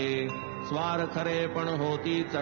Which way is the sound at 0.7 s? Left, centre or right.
Centre.